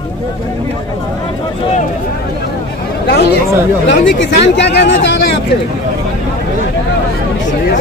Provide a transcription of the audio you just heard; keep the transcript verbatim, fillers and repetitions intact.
राहुल जी, राहुल जी किसान क्या कहना चाह रहे हैं आपसे?